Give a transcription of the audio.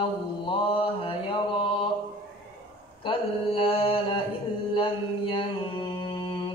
الله يرى. كلا لئن لم.